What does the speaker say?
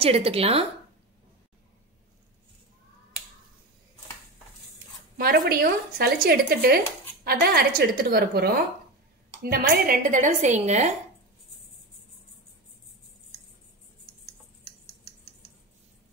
எடுத்துக்கலாம். மறுபடியும் சலிச்சு எடுத்துட்டு அதை அரைச்சி எடுத்துட்டு வர போகிறோம். இந்த மாதிரி 2 தடவை செய்யுங்க.